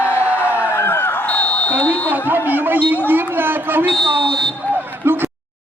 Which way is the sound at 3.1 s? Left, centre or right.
Right.